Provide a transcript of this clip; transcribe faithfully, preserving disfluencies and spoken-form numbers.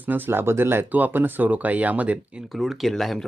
Slab बदलला आहे, तो आपण सर्व काही यामध्ये इन्क्लूड केलेला आहे. मित्रांनो.